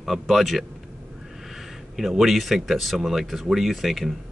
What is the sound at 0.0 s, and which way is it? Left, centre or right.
Speech, centre.